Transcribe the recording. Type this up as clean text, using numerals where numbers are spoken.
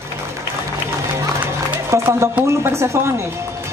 Κωνσταντοπούλου Περσεφόνη.